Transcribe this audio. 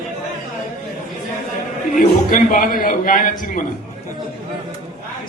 ఈ ఒక్కని బాధ కాదు, ఒక ఆయన వచ్చింది మన.